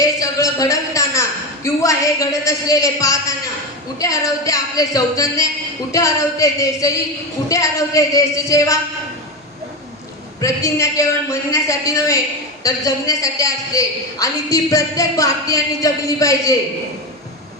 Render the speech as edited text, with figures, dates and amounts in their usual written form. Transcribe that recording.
हे सगळं घडवताना किंवा हे घडत असलेले पाहताना कुठे हरवते आपले सौजन्य, कुठे हरवते देशहित, कुठे हरवते देशसेवा? प्रतिज्ञा केवळ म्हणण्यासाठी नव्हे तर जगण्यासाठी असते आणि ती प्रत्येक भारतीयांनी जगली पाहिजे.